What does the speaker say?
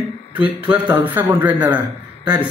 12,500 naira. That is.